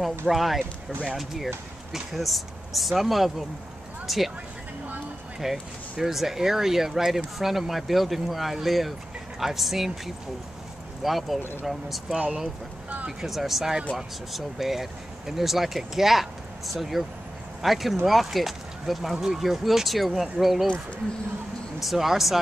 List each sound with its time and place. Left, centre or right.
0.3 s speech: centre
5.4 s speech: centre
12.2 s speech: centre
13.2 s speech: centre
21.8 s speech: centre